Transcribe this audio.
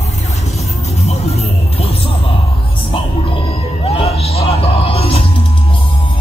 Mauro Posadas. Mauro Posadas.